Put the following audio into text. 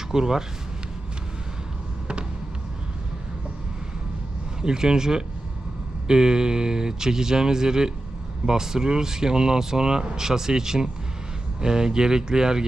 Çukur var. İlk önce çekeceğimiz yeri bastırıyoruz ki ondan sonra şase için gerekli yer.